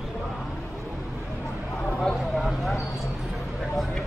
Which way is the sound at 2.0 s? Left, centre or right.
Centre.